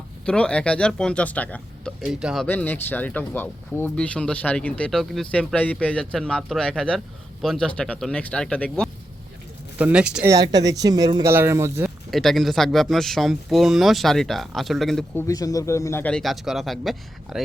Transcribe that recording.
মাত্র 1050 টাকা। তো এইটা হবে নেক্সট শাড়িটা। ওয়াও, খুবই সুন্দর শাড়ি কিন্তু, এটাও কিন্তু সেম প্রাইসে পেয়ে যাচ্ছেন মাত্র 1050 টাকা। তো নেক্সট আরেকটা দেখবো। তো নেক্সট এই আরেকটা দেখছি মেরুন কালারের মধ্যে। এটা কিন্তু থাকবে আপনার সম্পূর্ণ শাড়িটা, আঁচলটা কিন্তু খুবই সুন্দর করে মিনাকারি কাজ করা থাকবে। আর